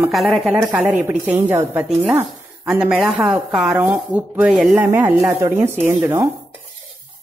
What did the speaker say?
கலர colour colour எப்படி change ஆகுது பார்த்தீங்களா? அந்த மிளகா காரம் உப்பு எல்லாமே எல்லாத்தோடையும் சேர்ந்துடும்.